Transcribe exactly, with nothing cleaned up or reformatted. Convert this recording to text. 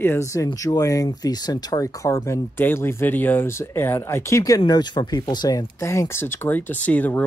Is enjoying the Cintari Carbon daily videos, and I keep getting notes from people saying, thanks, it's great to see the real